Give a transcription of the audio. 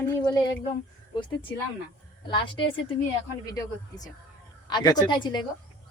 বলে একদম প্রস্তুত ছিলাম না, লাস্টে এসে তুমি এখন ভিডিও করতেছো। আগে কোথায় ছিলে গো?